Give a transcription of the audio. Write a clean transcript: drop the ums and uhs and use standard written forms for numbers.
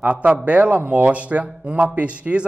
A tabela mostra uma pesquisa